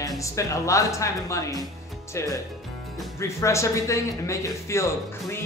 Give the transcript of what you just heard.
And spent a lot of time and money to refresh everything and make it feel clean.